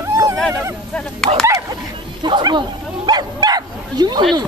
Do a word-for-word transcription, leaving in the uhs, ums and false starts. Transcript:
Tais-toi. Yumi, non.